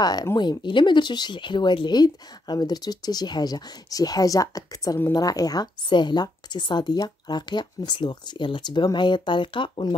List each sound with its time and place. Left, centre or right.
0.4 s a woman's voice: left
5.9 s speech: left